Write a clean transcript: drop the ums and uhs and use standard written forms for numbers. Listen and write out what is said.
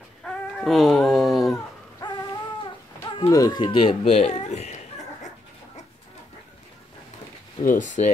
Oh, look at that baby. Little sad.